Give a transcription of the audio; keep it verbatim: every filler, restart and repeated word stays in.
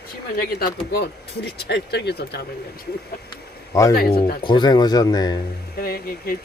짐은 여기다 두고 둘이 차 저기서 자는 거지. 아이고, 고생하셨네. 그래, 이게.